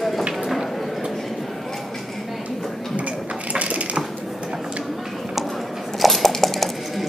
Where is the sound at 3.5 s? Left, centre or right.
Right.